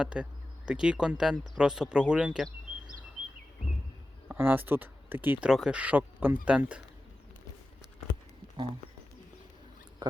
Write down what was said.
Такий контент, просто прогулянки. А у нас тут такий трохи шок-контент. О.